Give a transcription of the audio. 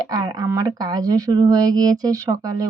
আর আমার কাজও শুরু হয়ে গিয়েছে। সকালে।